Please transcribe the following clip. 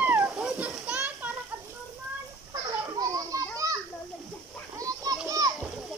Parang abnormal.